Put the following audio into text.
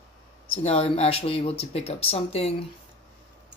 So now I'm actually able to pick up something.